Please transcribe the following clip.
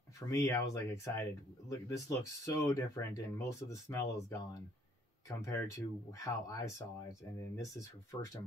For me, I was like excited. Look, this looks so different, and most of the smell is gone compared to how I saw it. And then this is her first